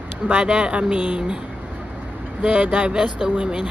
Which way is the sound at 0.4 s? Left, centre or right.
Right.